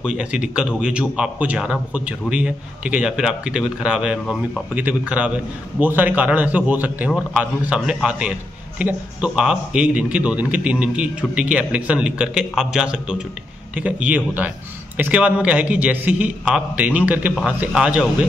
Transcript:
कोई ऐसी दिक्कत हो गई है जो आपको जाना बहुत ज़रूरी है, ठीक है, या फिर आपकी तबीयत ख़राब है, मम्मी पापा की तबीयत ख़राब है, बहुत सारे कारण ऐसे हो सकते हैं और आदमी के सामने आते हैं, ठीक है। तो आप 1 दिन की, 2 दिन की, 3 दिन की छुट्टी की एप्लीकेशन लिख करके आप जा सकते हो छुट्टी, ठीक है, ये होता है। इसके बाद में क्या है कि जैसे ही आप ट्रेनिंग करके वहाँ से आ जाओगे।